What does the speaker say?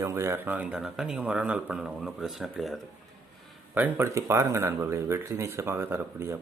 யாருன்னா இருந்தானாக்கா நீங்கள் மறுநாள் பண்ணலாம், ஒன்றும் பிரச்சனை கிடையாது. பயன்படுத்தி பாருங்கள் நண்பர்களே, வெற்றி நிச்சயமாக தரக்கூடிய.